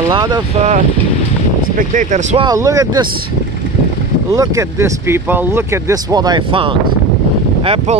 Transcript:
A lot of spectators. Wow, look at this. Look at this, people. Look at this, what I found. Apple.